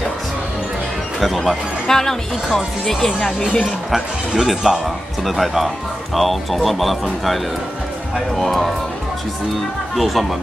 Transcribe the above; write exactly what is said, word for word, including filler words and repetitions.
该怎么办？它要让你一口直接咽下去。太有点大了，真的太大了。好，总算把它分开了。哇，其实肉算蛮。